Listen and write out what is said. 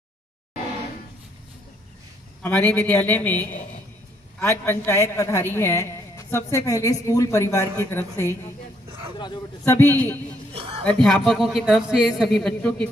हमारे विद्यालय में आज पंचायत पधारी है। सबसे पहले स्कूल परिवार की तरफ से, सभी अध्यापकों की तरफ से, सभी बच्चों की।